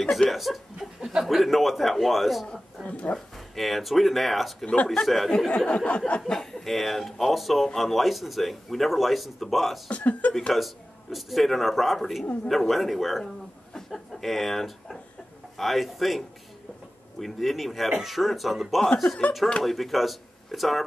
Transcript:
Exist. We didn't know what that was. And so we didn't ask, and nobody said. And also on licensing, we never licensed the bus because it stayed on our property, never went anywhere. And I think we didn't even have insurance on the bus internally because it's on our